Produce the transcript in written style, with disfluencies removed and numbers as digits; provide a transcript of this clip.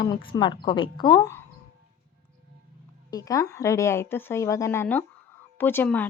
Mix ಮಾಡ್ಕೋಬೇಕು. ಈಗ ready ಆಯಿತು. ಸೊ ಇವಾಗ ನಾನು ಪೂಜೆ.